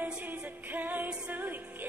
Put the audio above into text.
시작할 수 있게.